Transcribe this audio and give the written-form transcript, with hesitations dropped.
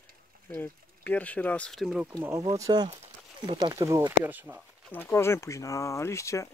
Pierwszy raz w tym roku ma owoce, bo tak to było pierwsze na korzeń, później na liście.